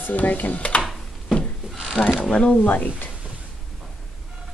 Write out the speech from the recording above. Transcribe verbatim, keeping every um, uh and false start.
See if I can find a little light.